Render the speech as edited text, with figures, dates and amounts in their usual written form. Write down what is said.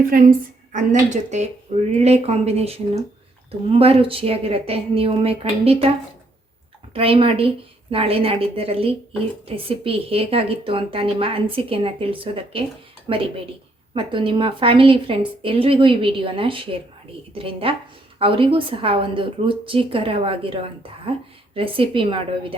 Friends, ಅನ್ನದ ಜೊತೆ ಒಳ್ಳೆ ಕಾಂಬಿನೇಷನ್ನು, ತುಂಬ ರುಚಿಯಾಗಿರುತ್ತೆ. ನೀವೊಮ್ಮೆ ಖಂಡಿತ ಟ್ರೈ ಮಾಡಿ. ನಾಳೆ ನಾಡಿದ್ದರಲ್ಲಿ ಈ ರೆಸಿಪಿ ಹೇಗಾಗಿತ್ತು ಅಂತ ನಿಮ್ಮ ಅನಿಸಿಕೆಯನ್ನು ತಿಳಿಸೋದಕ್ಕೆ ಮರಿಬೇಡಿ. ಮತ್ತು ನಿಮ್ಮ ಫ್ಯಾಮಿಲಿ, ಫ್ರೆಂಡ್ಸ್ ಎಲ್ರಿಗೂ ಈ ವಿಡಿಯೋನ ಶೇರ್ ಮಾಡಿ. ಇದರಿಂದ ಅವರಿಗೂ ಸಹ ಒಂದು ರುಚಿಕರವಾಗಿರುವಂತಹ ರೆಸಿಪಿ ಮಾಡೋ ವಿಧಾನ.